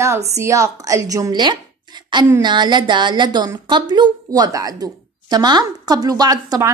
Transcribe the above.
سياق الجملة أن، لدى، لدن، قبل وبعد. تمام؟ قبل وبعد طبعا.